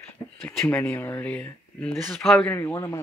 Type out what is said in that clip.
It's like too many already. And this is probably gonna be one of my